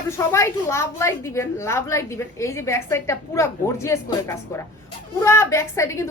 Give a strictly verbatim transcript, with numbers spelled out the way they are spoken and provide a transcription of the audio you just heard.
সবাই একটু love like দিবেন, লাভ লাইক দিবেন। এই যে ব্যাক সাইডটা পুরো গর্জিয়াস করে কাজ করা, পুরা ব্যাক সাইডে কিন্তু।